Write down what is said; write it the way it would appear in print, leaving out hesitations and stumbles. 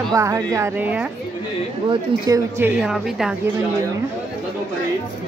बाहर जा रहे हैं, बहुत ऊंचे ऊंचे यहाँ भी धागे बंधे हुए हैं।